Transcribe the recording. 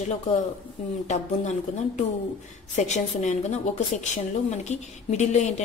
ఒక టబ్ ఉంది అనుకుందాం, 2 సెక్షన్స్ ఉన్నాయి అనుకుందాం. ఒక సెక్షన్లో మనకి మిడిల్లో ఏంటంటే